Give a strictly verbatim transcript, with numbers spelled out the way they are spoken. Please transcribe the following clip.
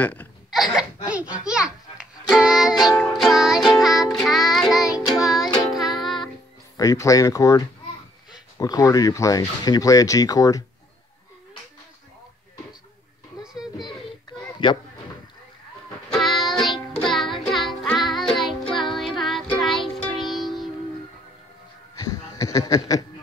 Yeah. I like lollipops. I like lollipops. Are you playing a chord? What chord are you playing? Can you play a G chord? This is the G chord. Yep. I like lollipops. I like lollipops. Ice cream.